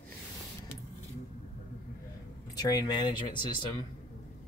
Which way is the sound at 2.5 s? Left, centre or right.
Centre.